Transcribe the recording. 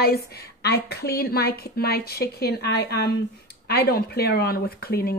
Guys, I clean my chicken. I don't play around with cleaning.